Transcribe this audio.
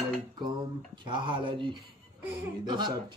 वालेकुम, क्या हाल है जी? उम्मीद है सब।